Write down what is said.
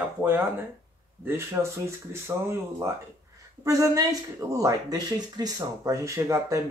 Apoiar, né? Deixa a sua inscrição e o like. Não precisa nem o like, deixa a inscrição pra gente chegar até.